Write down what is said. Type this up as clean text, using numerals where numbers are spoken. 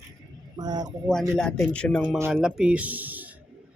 Makukuha nila attention ng mga lapis.